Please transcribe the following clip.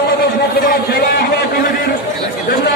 বাংলাদেশ নেত্রকোনা জেলা আহ্বায়ক কমিটির।